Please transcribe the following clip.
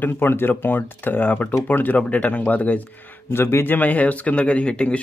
14.0 यहाँ पर 2.0 अपडेट आने के बाद गाइस जो BGMI है उसके अंदर गाइस हीटिंग।